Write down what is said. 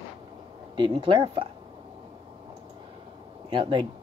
Didn't clarify. You know, they